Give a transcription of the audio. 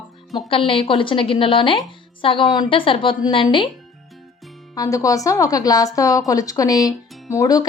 ముక్కల్ని కొలిచిన గిన్నెలోనే సగం ఉంటే సరిపోతుందండి. అందుకోసం ఒక గ్లాస్తో కొలుచుకొని మూడు.